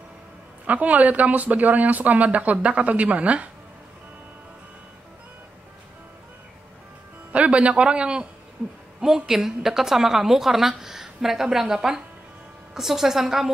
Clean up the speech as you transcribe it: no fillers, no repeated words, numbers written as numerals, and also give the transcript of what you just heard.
Aku nggak lihat kamu sebagai orang yang suka meledak-ledak atau gimana. Tapi banyak orang yang mungkin dekat sama kamu karena mereka beranggapan kesuksesan kamu.